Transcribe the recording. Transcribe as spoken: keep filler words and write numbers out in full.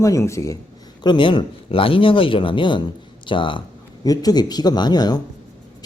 많이 용색에. 그러면 라니냐가 일어나면 자, 이쪽에 비가 많이 와요.